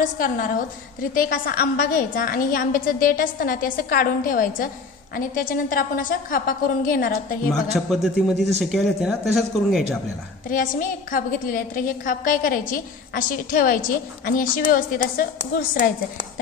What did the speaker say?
करणार आहोत. तर इथे एक असा आंबा घ्यायचा आणि हे आंब्याचं देठ असतं ना ते असं काढून ठेवायचं आणि त्याच्यानंतर आपण अशा खापा करून घेणार आहोत. तर हे बघा, मागच्या पद्धतीमध्ये जसे केले होते ना तशाच करून घ्यायचे आपल्याला. तर हे अशी मी खाप घेतलेली आहे. तर हे खाप काय करायची, अशी ठेवायची आणि अशी व्यवस्थित असं घुसरायचं.